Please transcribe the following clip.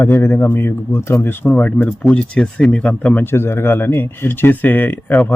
అదేవిధంగా మీ గోత్రం తీసుకుని వాటి మీద పూజ చేసి మీకు అంత మంచి జరగాలని మీరు చేసే వ్యాపారం.